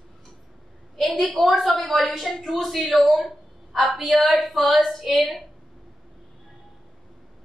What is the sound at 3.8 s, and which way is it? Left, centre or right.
Speech, centre.